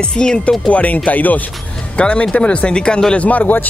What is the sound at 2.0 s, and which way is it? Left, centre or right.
Speech, left.